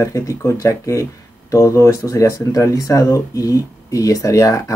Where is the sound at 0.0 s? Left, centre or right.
Left.